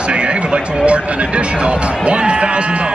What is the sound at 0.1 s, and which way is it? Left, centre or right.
Speech, right.